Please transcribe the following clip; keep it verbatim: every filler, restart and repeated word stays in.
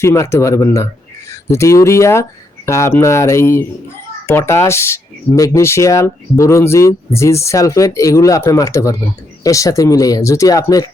মারতে পারবেন না। যদি ইউরিয়া, আপনার এই পটাশ, ম্যাগনেসিয়াম, বোরনজিন, জিঙ্ক সালফেট এগুলো আপনি মারতে পারবেন এর সাথে মিলিয়ে। যদি আপনি।